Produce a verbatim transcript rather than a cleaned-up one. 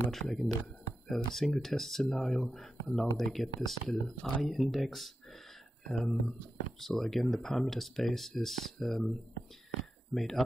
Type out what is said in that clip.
Much like in the uh, single test scenario, but now they get this little I index. Um, so again, the parameter space is um, made up.